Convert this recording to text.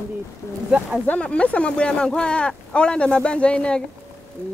Mesa mwabwera mankhwala olanda mabanja ene ake.